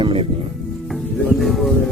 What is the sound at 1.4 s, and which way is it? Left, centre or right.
Speech, centre.